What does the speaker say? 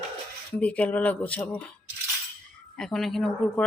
বিকেলবেলা গোছাবো। এখন এখানে উপর করা।